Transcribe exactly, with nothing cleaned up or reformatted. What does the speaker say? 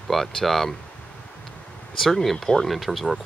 But um, it's certainly important in terms of our